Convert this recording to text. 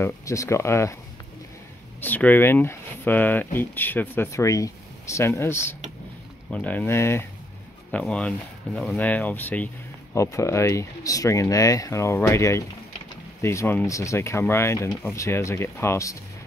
Just got a screw in for each of the three centres, one down there, that one and that one there. Obviously I'll put a string in there and I'll radiate these ones as they come round, and obviously as I get past